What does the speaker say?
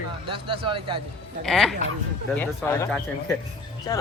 10 10 વાળી ચા છે. હે? 10 10 વાળી ચા છે એમ કે. ચાલો.